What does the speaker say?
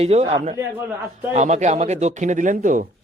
এই যে আপনার আমাকে দক্ষিণে দিলেন তো।